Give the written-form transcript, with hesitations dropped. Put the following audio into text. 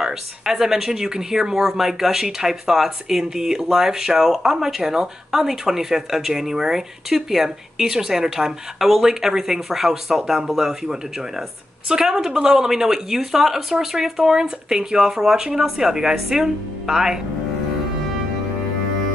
As I mentioned, you can hear more of my gushy type thoughts in the live show on my channel on the 25th of January, 2 p.m. Eastern Standard Time. I will link everything for House Salt down below if you want to join us. So comment below and let me know what you thought of Sorcery of Thorns. Thank you all for watching, and I'll see all of you guys soon. Bye.